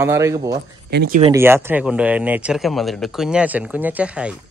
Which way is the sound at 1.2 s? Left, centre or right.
Centre.